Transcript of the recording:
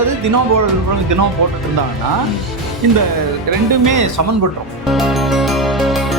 தினம் போடுறவங்க தினம் போட்டுட்டு இருந்தாங்கன்னா இந்த ரெண்டுமே சமன்பட்டுரும்.